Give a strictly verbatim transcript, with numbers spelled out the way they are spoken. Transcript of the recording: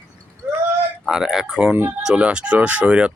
আর এখন চলে আসলো স্বৈরা।